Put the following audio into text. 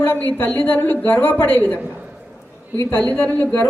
కూడా మీ తల్లిదండ్రులు గర్వపడే విధంగా, మీ తల్లిదండ్రులు.